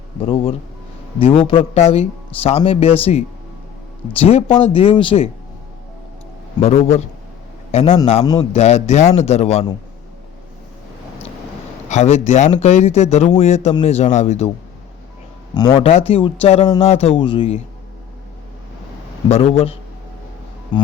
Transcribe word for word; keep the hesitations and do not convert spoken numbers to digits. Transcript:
બરોબર? દીવો પ્રગટાવી સામે બેસી જે પણ દેવ છે, બરોબર, એના નામનું ધ્યાન ધરવાનું. હવે ધ્યાન કઈ રીતે ધરવું એ તમને જણાવી દઉં. મોઢાથી ઉચ્ચારણ ના થવું જોઈએ, બરોબર?